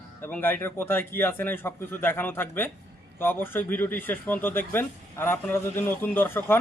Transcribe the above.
এবং গাড়িটার কোথায় কি আছে নাই সব কিছু দেখানো থাকবে। তো অবশ্যই ভিডিওটি শেষ পর্যন্ত দেখবেন। আর আপনারা যদি নতুন দর্শক হন।